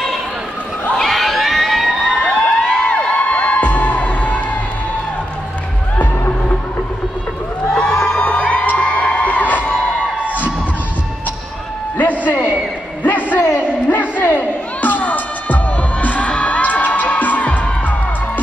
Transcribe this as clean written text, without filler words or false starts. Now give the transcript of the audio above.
Listen, listen, listen.